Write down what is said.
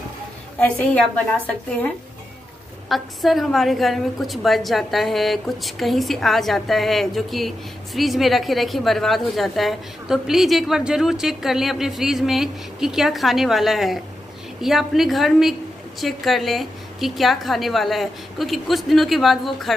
ऐसे ही आप बना सकते हैं। अक्सर हमारे घर में कुछ बच जाता है, कुछ कहीं से आ जाता है जो कि फ्रिज में रखे रखे बर्बाद हो जाता है। तो प्लीज़ एक बार ज़रूर चेक कर लें अपने फ्रिज में कि क्या खाने वाला है, या अपने घर में चेक कर लें कि क्या खाने वाला है, क्योंकि कुछ दिनों के बाद वो खराब।